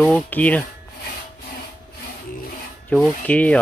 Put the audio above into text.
Chú kí nữa, chú kí.